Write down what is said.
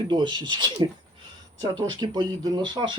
Дощечки. Ця трошки поїде на шаші.